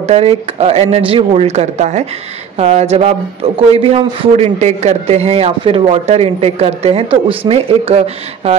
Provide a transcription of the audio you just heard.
Water एक energy hold करता है। जब आप कोई भी हम फूड इंटेक करते हैं या फिर वाटर इंटेक करते हैं तो उसमें एक